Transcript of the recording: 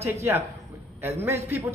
Take you out. As many people.